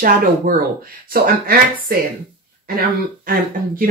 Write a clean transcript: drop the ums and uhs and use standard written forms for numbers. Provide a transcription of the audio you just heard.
Shadow world. So I'm asking, and I'm